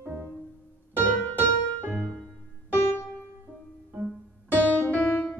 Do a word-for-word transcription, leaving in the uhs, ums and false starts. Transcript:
(no speech)